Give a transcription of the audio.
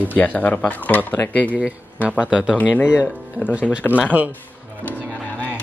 Biasa karo Pak Gotrek iki ngapa dodol ngene ya anu sing wis kenal. Sing aneh-aneh.